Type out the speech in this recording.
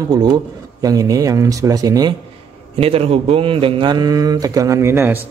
Yang ini, yang sebelah sini, ini terhubung dengan tegangan minus.